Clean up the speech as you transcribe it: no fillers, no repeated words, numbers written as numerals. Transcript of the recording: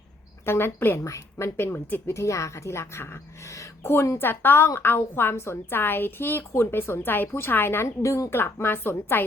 ดังนั้นเปลี่ยนใหม่ มันเป็นเหมือนจิตวิทยาค่ะที่รักขา คุณจะต้องเอาความสนใจที่คุณไปสนใจผู้ชายนั้น ดึงกลับมาสนใจ